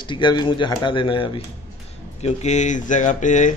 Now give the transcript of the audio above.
Sticker भी मुझे हटा देना है अभी, क्योंकि इस जगह पे।